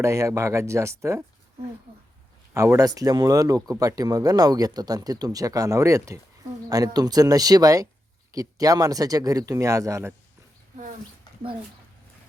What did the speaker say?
आहे ह्या भागात जास्त. हो. आवड असल्यामुळं लोक पाठीमागं नाव घेतात आणि ते तुमच्या कानावर येते. आणि तुमचं नशीब आहे की त्या माणसाच्या घरी तुम्ही आज आलात. हां, बरोबर.